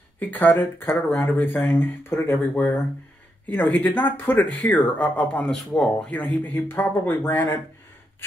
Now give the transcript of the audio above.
He cut it around everything, put it everywhere. You know, he did not put it here up on this wall. You know, he probably ran it.